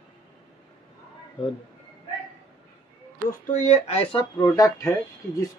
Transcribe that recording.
दोस्तों ये ऐसा प्रोडक्ट है कि जिस